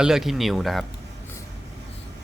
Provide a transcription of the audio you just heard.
เลือกที่ new นะครับ